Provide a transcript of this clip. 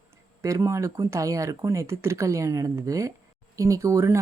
பெருமாளுக்கும் தாயாருக்கும் நேற்று திருக்கல்யாணம் நடந்தது. இன்றைக்கி ஒரு நாள்.